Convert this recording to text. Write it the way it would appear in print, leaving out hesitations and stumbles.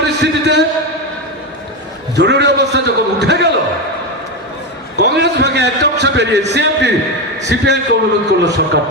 পরিস্থিতিতে জরুরি অবস্থা যখন উঠে গেল, কংগ্রেস ভেঙে একটা অংশ বেরিয়ে সিএমপি সিপিআইকে অনুরোধ করলো সরকার।